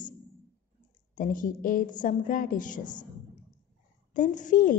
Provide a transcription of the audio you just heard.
Then he ate some radishes. Then feel.